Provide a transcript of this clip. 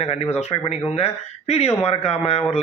கண்டிப்பாக சப்ஸ்கிரைப் பண்ணிக்கோங்க. வீடியோ மறக்காமல் ஒரு